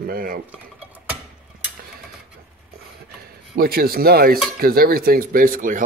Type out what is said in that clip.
Mount, which is nice because everything's basically